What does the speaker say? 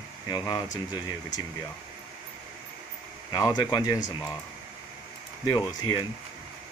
你有看到这边有个竞标，然后这关键是什么？6天。